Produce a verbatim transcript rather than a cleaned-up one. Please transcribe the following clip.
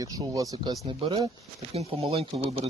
Якщо у вас якась не бере, так він помаленьку вибере.